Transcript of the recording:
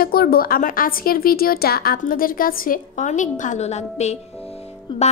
করব আমার আজকের ভিডিওটা আপনাদের কাছে অনেক ভালো লাগবে।